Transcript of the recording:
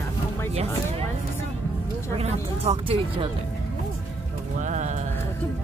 Oh my Yes. Gosh, why is this so We're gonna have to talk to each other. What?